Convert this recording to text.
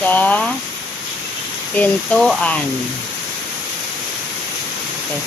Sa pintuan. Okay.